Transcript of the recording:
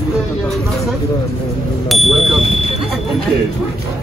Welcome. Okay.